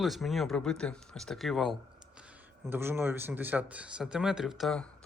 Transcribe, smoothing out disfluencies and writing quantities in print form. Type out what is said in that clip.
Мені обробити ось такий вал довжиною 80 см та